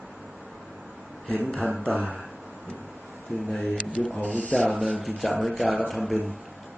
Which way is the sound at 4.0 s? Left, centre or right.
Left.